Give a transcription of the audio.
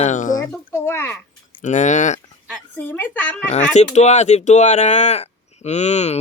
สวยทุกตัว นะ อ่ะสีไม่ซ้ำนะคะ 10 ตัว10 ตัวนะฮะ